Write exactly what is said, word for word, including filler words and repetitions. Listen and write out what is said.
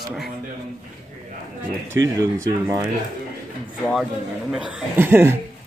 Well, teacher doesn't seem to mind. I'm vlogging, anime.